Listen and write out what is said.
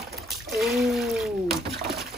Ooh.